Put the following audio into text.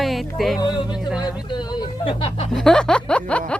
댐입니다.